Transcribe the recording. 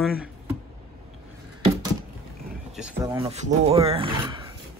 Just fell on the floor.